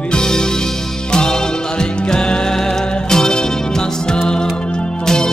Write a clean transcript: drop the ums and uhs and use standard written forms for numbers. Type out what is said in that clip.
Falar em guerra de nação.